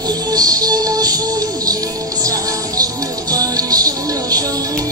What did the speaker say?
শূন্যে শ্রাবণ বর্ষণ।